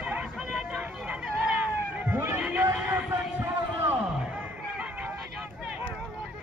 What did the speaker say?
Qo'lingga.